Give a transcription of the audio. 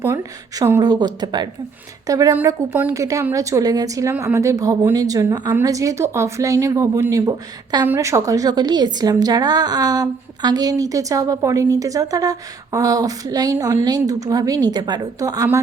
Coupon সংগ্রহ করতে পারবে। তারপরে আমরা কুপন কেটে আমরা চলে গেছিলাম আমাদের ভবনের জন্য। আমরা যেহেতু অফলাইনে ভবন নেব, তাই আমরা সকাল সকালই এসেছিলাম। যারা আগে নিতে চাও বা পরে নিতে চাও, তারা অফলাইন অনলাইন দুটোভাবেই নিতে পারো। তো আমার।